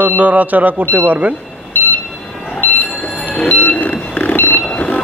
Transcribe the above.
নড়াচড়া করতে পারবেন।